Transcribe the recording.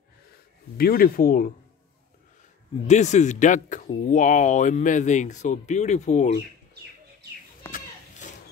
Beautiful. This is duck. Wow, amazing. So beautiful.